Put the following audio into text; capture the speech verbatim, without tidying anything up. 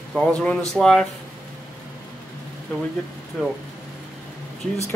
As long as we're in this life, till we get, till Jesus comes.